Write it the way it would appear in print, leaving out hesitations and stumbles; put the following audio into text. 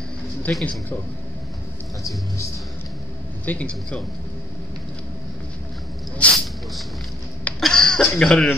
I'm taking some coke. That's even worse. I'm taking some coke. Pussy. I got it in.